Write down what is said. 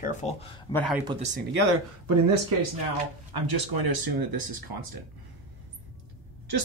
Careful about how you put this thing together. But in this case now, I'm just going to assume that this is constant. Just